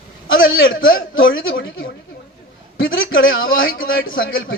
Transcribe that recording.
അതെല്ലാം എടുത്ത് തൊഴുത് പിടിക്കുക. പിതൃക്കളെ ആവാഹിക്കുന്നതായിട്ട് സങ്കല്പിച്ച്.